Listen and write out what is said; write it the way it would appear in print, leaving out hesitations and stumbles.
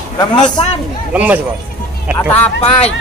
Lemes. Lemes, Bos. Aduh. Atapai.